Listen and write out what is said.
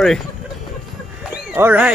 All right.